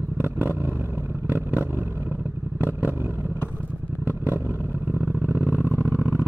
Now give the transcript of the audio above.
(no speech)